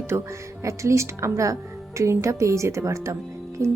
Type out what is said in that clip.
তো অ্যাটলিস্ট আমরা ট্রেনটা পেয়ে যেতে পারতাম। কিন্তু।